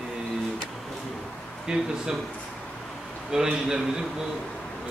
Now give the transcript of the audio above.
Bir kısım öğrencilerimizin bu